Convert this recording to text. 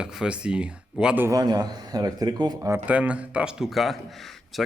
W kwestii ładowania elektryków, a ta sztuka.